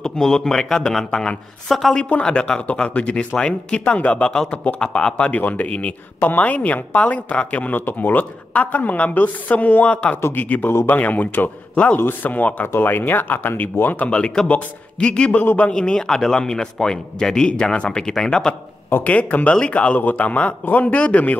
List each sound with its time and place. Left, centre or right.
0.0 s speech: centre
2.0 s speech: left
2.2 s speech: centre
2.6 s a man's voice: left
12.0 s speech: left
12.7 s speech: left
13.9 s speech: left
19.0 s speech: left
20.0 s speech: left